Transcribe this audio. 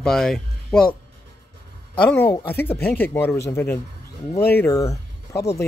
By, well, I don't know. I think the pancake motor was invented later, probably.